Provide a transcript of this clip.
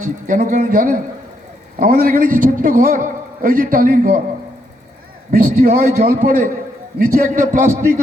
কেন কেন জানেন? আমাদের এখানে যে ছোট্ট ঘর, ওই যে টালির ঘর, বৃষ্টি হয়, জল পড়ে, নিচে একটা প্লাস্টিক।